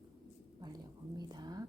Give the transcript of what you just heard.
말려봅니다.